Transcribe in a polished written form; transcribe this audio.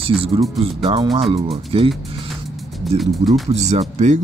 Esses grupos, dá um alô, ok? Do grupo Desapego.